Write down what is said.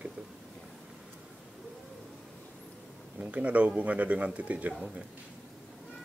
Gitu. Mungkin ada hubungannya dengan titik jenuh ya.